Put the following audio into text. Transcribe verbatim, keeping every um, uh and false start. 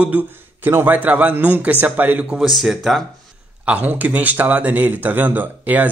Que não vai travar nunca esse aparelho com você, tá? A ROM que vem instalada nele, tá vendo? É a